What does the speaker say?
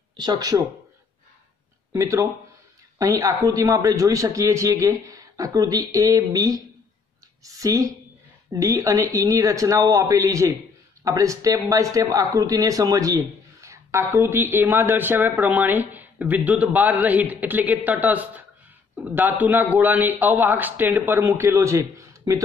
શકશો. મિત્રો, અહીં આકૃતિમાં આપણે જોઈ શકીએ છીએ કે આકૃતિ એ, બી, સી, ડી અને ઈની રચનાઓ આપેલી છે. આપણે step by step આકૃતિને સમજીએ. આકૃતિ એમાં દર્શાવ્યા પ્રમાણે વિદ્યુત ભાર રહિત એટલે કે તટસ્થ ધાતુના ગોળાને અવાહક સ્ટેન્ડ પર મૂકેલો છે. મિત્રો.